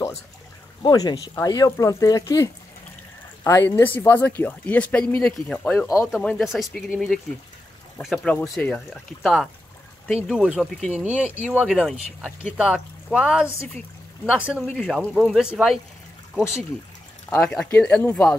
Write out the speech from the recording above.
Bom, gente, aí eu plantei aqui, aí nesse vaso aqui, ó. E esse pé de milho aqui, ó. Olha o tamanho dessa espiga de milho aqui. Vou mostrar pra você aí, ó. Aqui tá, tem duas, uma pequenininha e uma grande. Aqui tá quase nascendo milho já. Vamos ver se vai conseguir. Aqui é num vaso.